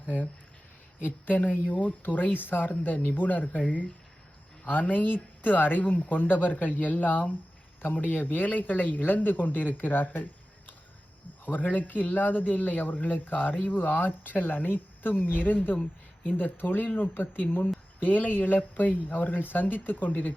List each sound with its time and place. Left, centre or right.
0.0 s speech: left
11.4 s speech: left